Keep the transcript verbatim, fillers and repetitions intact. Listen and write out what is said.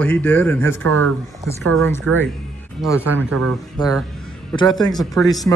He did, and his car, his car runs great. Another timing cover there, which I think is a pretty smoky.